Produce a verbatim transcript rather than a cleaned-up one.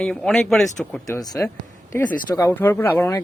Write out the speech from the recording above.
অনেকবার স্ট্রোক করতে হয়েছে, ঠিক আছে? স্ট্রোক আউট হওয়ার পর আবার অনেক।